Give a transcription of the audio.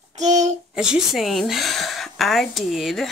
As you've seen, I did.